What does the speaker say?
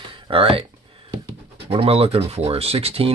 All right. What am I looking for? 16